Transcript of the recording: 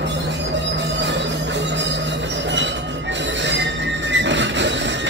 (no speech)